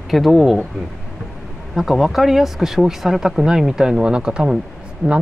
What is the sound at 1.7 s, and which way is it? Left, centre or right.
Speech, centre.